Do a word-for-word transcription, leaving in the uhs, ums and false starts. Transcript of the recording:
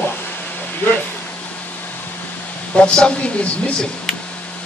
Of the earth. But something is missing.